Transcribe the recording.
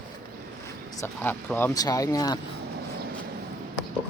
สภาพพร้อมใช้งาน